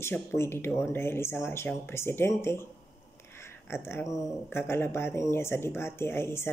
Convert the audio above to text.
Siya pwede doon dahil isa nga siyang presidente at ang kakalabanin niya sa debate ay isa.